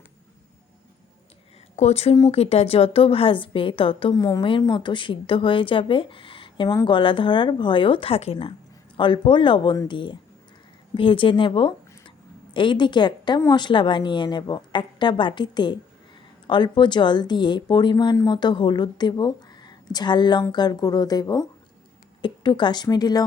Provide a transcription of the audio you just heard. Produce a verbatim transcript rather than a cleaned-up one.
কচুরমুখিটা যত ভাজবে তত মোমের মতো সিদ্ধ হয়ে যাবে এবং গলা ধরার ভয়ও থাকে না। অল্প লবণ দিয়ে ভেজে নেব। এই দিকে একটা মশলা বানিয়ে নেব। একটা বাটিতে অল্প জল দিয়ে পরিমাণ মতো হলুদ দেব, ঝাল লঙ্কার গুঁড়ো দেব, একটু কাশ্মীরি লঙ্কা।